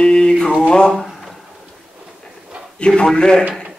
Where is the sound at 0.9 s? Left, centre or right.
Centre.